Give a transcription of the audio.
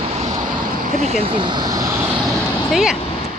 Hope you can see me. So yeah.